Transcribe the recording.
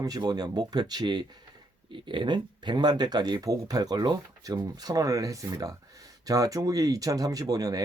2035년 목표치에는 100만 대까지 보급할 걸로 지금 선언을 했습니다. 자, 중국이 2035년에